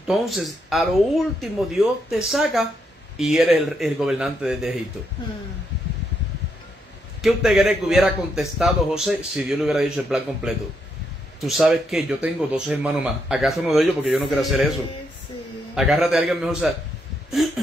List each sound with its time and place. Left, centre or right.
0.0 s a man's voice: centre
7.2 s a man's voice: centre
15.7 s a man's voice: centre